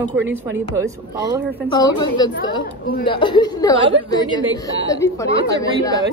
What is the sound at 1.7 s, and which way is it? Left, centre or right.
A woman's voice, centre.